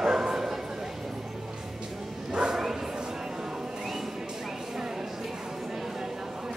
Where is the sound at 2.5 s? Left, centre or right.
Centre.